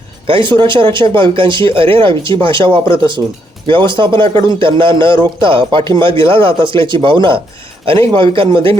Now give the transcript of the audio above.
काही सुरक्षा रक्षक भाविकांशी अरेरावीची भाषा वापरत असून व्यवस्थापनाकडून त्यांना न रोखता पाठिंबा दिला जात असल्याची भावना अनेक भाविकांमध्ये.